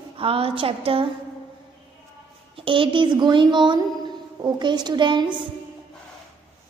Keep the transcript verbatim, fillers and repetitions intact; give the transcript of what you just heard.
Our chapter eight is going on. Okay students.